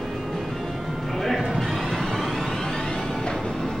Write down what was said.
เอาเลย